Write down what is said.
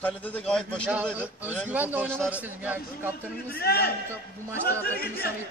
Kalede de gayet başarılıydı. Özgüvenle oynamak istedim. Yani kaptanımız yani bu maçta takımı sana.